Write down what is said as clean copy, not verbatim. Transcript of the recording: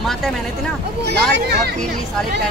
माता मैंने थी ना लाल और पीली साड़ी पहन।